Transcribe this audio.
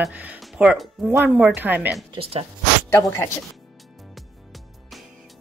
Pour it one more time in, just to double catch it.